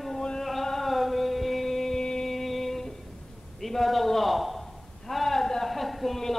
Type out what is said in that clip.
العاملين. عباد الله، هذا حث من